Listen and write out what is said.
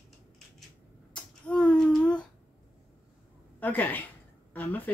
Aww. Okay, I'm